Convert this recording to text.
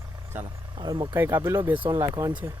ચાલો. હવે મકાઈ કાપી લો, બેસન લાખવાનું છે.